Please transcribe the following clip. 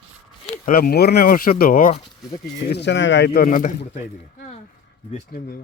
ಅಲ್ಲ, ಮೂರನೇ ವರ್ಷದ್ದು ಎಷ್ಟು ಚೆನ್ನಾಗಿ ಆಯಿತು ಅನ್ನೋದು. ಬಿಡ್ತಾ ಇದೀವಿ. ಇದೆಷ್ಟು ನಿಮ್ಗೆ?